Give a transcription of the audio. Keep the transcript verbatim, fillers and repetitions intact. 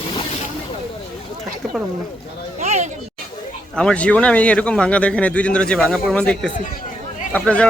থাকতে পারবো না। আমার জীবনে আমি এরকম ভাঙা দেখিনি, দুই দিন ধরে যে ভাঙা পরিমাণ দেখতেছি। আপনারা যারা।